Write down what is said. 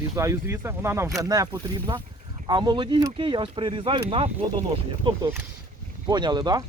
Різаю звідси, вона нам вже не потрібна. А молоді гілки я ось прирізаю на плодоношення. Тобто, поняли, да?